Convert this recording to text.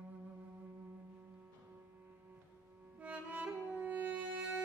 (no speech)